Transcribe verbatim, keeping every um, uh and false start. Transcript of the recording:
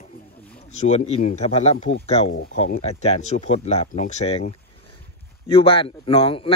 สวนอินทผลัมภูเก่าของอาจารย์สุพจน์ลาบหนองแสง อยู่บ้านหนอง